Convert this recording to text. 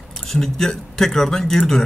Şimdi tekrardan geri dönelim.